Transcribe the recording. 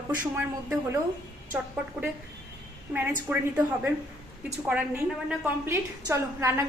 অল্প সময়ের মধ্যে হলেও চটপট করে ম্যানেজ করে নিতে হবে, কিছু করার নেই। রান্নাবান্না কমপ্লিট, চলো রান্না।